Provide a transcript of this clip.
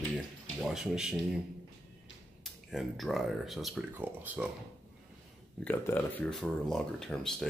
The washing machine and dryer, so that's pretty cool. So you got that if you're for a longer term stay.